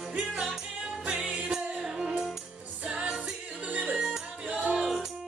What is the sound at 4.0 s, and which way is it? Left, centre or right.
Music, centre.